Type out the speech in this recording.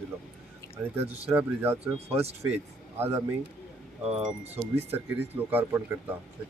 दिलो आनी त्या दुसऱ्या ब्रिजाचो फर्स्ट फेज आज आमी 26 तारखेरीच लोकार्पण करता.